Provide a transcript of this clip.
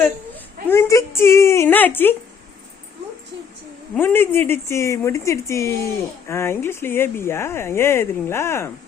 முடிஞ்சிச்சு. என்ன ஆச்சு? முடிஞ்சிடுச்சு, முடிஞ்சிடுச்சு. இங்கிலீஷ்ல ஏபியா? ஏ எழுதுறீங்களா?